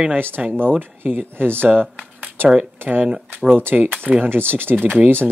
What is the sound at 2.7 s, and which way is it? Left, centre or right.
A man's voice, right.